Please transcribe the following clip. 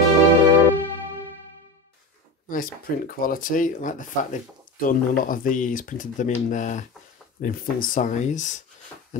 Nice print quality. I like the fact they've done a lot of these, printed them in there in full size. And